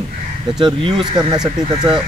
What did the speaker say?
त्याचं रियूज करण्यासाठी त्याचं.